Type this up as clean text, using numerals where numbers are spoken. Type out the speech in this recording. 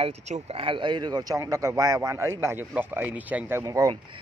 ទៅជុះកៅអៅអីឬក៏ចង់ដឹកឲ្យវ៉ែអវ៉ាន់អីបាទយើងដោះកៅអីនេះចេញទៅបងប្អូន។